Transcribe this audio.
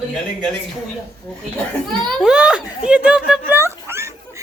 Galing, galing. Kuya, okay yan. Wow! You do the block!